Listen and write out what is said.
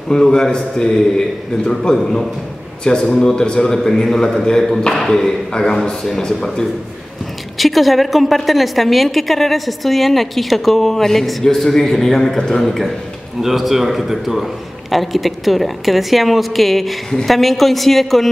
Un lugar dentro del podio, ¿no? Sea segundo o tercero, dependiendo la cantidad de puntos que hagamos en ese partido. Chicos, a ver, compártanles también qué carreras estudian aquí, Jacobo, Alex. Yo estudio ingeniería mecatrónica. Yo estudio arquitectura. Arquitectura, que decíamos que también coincide con